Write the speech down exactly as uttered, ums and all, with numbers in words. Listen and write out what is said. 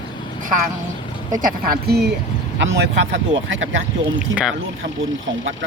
ทางได้จัดสถานที่อำนวยความสะดวกให้กับญาติโยมที่มาร่วมทำบุญของวัด